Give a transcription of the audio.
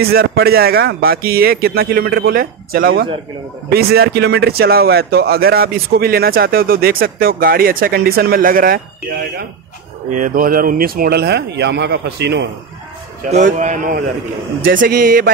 20,000 पड़ जाएगा। बाकी ये कितना किलोमीटर बोले चला हुआ? 20,000 किलोमीटर चला हुआ है। तो अगर आप इसको भी लेना चाहते हो तो देख सकते हो, गाड़ी अच्छा कंडीशन में लग रहा है। ये आएगा, ये 2019 मॉडल है, यामाहा का फसीनो है, चला हुआ है 9,000 किलोमीटर। जैसे कि ये।